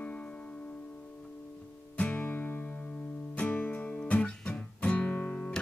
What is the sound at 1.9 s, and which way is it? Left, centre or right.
Music, left.